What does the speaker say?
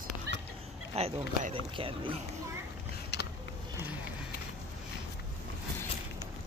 I don't buy them candy.